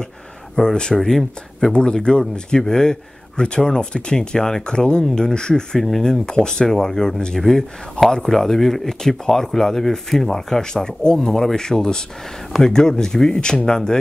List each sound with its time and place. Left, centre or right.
0.6 s speech: centre